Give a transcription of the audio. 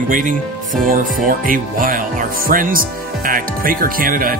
Waiting for a while. Our friends at Quaker Canada.